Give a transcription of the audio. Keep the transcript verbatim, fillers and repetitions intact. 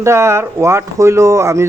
Watt হইলো আমি।